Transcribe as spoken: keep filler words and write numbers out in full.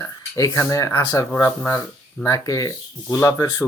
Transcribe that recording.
এখানে আসার পর আপনার নাকে গোলাপের।